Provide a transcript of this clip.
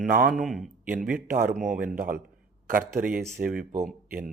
நானும் என் வீட்டாருமோவென்றால் கர்த்தரையே சேவிப்போம்.